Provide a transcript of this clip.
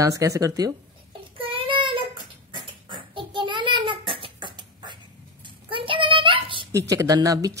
Dance कैसे करती हो? इचक दन्ना बिच।